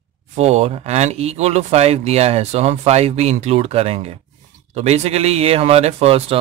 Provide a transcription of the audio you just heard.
4 and equal to 5 दिया है, सो हम 5 भी इंक्लूड करेंगे। तो बेसिकली ये हमारे फर्स्ट टर्म।